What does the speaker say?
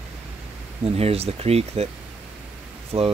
And then here's the creek that flows.